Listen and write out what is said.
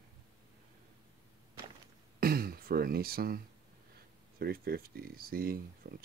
For a Nissan 350Z from